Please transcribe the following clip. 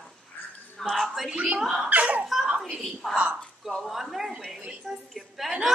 Moppity mop and poppity pop go on their way with a skip and a